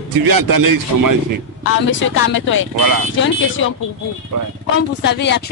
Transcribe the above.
Tu viens entendre seulement ici. Ah, monsieur Kametoye. Voilà. J'ai une question pour vous. Ouais. Comme vous savez,